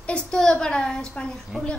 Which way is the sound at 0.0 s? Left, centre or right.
Centre.